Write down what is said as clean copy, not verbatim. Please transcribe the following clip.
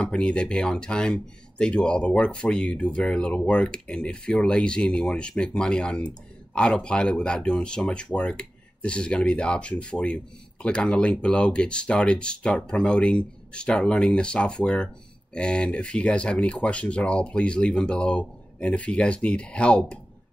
Company, they pay on time. They do all the work for you. You do very little work. And if you're lazy and you want to just make money on autopilot without doing so much work, this is going to be the option for you. Click on the link below, get started, start promoting, start learning the software. And if you guys have any questions at all, please leave them below. And if you guys need help